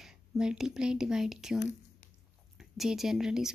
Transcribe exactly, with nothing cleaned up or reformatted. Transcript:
Multiply divide کیوں؟ جے generally.